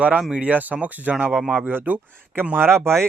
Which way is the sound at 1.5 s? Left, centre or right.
Right.